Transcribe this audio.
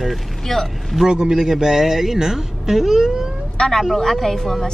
Yeah. Bro gonna be looking bad, you know. I'm not broke. I paid for it myself.